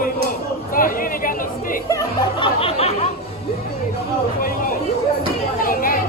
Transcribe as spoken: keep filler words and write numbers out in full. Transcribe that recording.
You want? Sorry, you ain't got no stick. What you want?